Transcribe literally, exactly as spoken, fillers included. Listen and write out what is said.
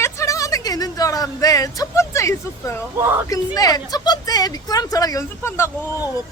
촬영하는 게 있는 줄 알았는데 첫 번째 있었어요. 와, 근데 첫 번째 미쿠랑 저랑 연습한다고.